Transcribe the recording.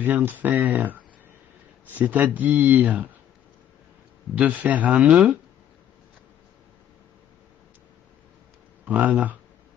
Viens de faire, c'est-à-dire de faire un nœud. Voilà.